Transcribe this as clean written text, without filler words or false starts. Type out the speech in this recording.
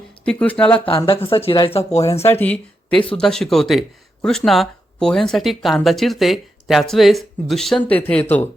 ती कृष्णाला कांदा कसा चिरायचा पोह्यांसाठी ते सुद्धा शिकवते. कृष्णा पोह्यांसाठी कांदा चिरते, त्याच वेळेस दुष्यंत तेथे येतो.